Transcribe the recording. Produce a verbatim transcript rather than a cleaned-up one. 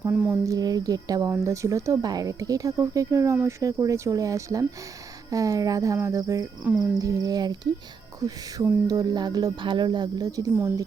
এখন মন্দিরের গেটটা বন্ধ ছিল, তো বাইরে থেকেই ঠাকুরকে একটু নমস্কার করে চলে আসলাম রাধা মাধবের মন্দিরে আর কি। খুব সুন্দর লাগলো, ভালো লাগলো। যদি মন্দির।